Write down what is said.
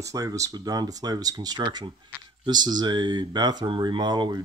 DeFlavis with Don DeFlavis Construction. This is a bathroom remodel we've